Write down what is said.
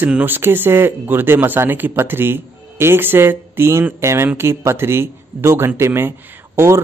नुस्खे से गुर्दे मसाने की पथरी 1 से 3 mm की पथरी 2 घंटे में और।